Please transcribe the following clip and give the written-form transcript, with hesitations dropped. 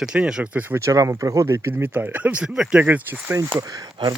Впечатлення, що хтось вечорами приходить і підмітає. Все так якось чистенько, гарно.